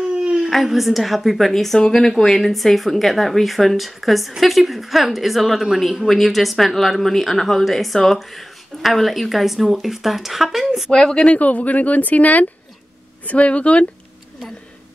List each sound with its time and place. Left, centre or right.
0.1 s a sound: right
0.4 s speech: centre
10.9 s speech: centre
11.3 s speech: left
13.3 s speech: left